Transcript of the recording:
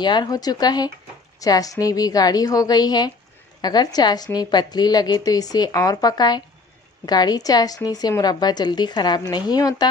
तैयार हो चुका है। चाशनी भी गाढ़ी हो गई है। अगर चाशनी पतली लगे तो इसे और पकाएं। गाढ़ी चाशनी से मुरब्बा जल्दी ख़राब नहीं होता।